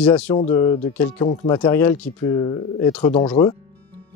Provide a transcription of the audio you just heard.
De quelconque matériel qui peut être dangereux.